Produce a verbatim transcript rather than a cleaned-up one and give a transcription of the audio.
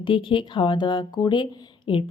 দেখে খাওয়া দাওয়া করে এরপর।